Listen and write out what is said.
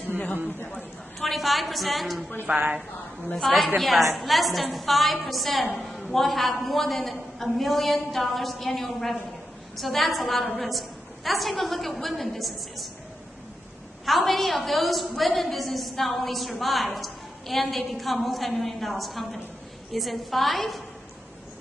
No. 25%? 5. Less than Five, yes, five. Less than 5% will have more than $1 million annual revenue. So that's a lot of risk. Let's take a look at women businesses. How many of those women businesses not only survived and they become multi-million dollars company? Is it 5?